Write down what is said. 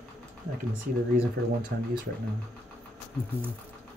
I can see the reason for the one-time use right now. Mm-hmm.